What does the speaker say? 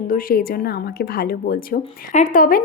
সেই জন্য আমাকে ভালো বলছো। আর তবে।